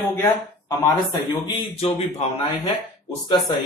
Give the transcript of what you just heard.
हो गया हमारे सहयोगी जो भी भावनाएं हैं उसका।